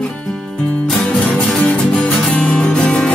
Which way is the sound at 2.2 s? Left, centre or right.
Centre.